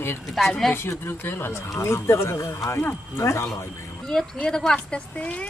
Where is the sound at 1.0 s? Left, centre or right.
Left.